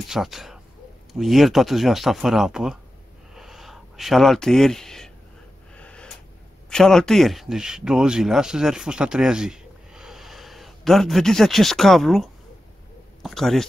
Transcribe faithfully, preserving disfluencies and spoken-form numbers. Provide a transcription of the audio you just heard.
Înghețat. Ieri toată ziua am stat fără apă și alaltă ieri și alaltă ieri, deci două zile, astăzi ar fi fost a treia zi. Dar vedeți acest cablu care este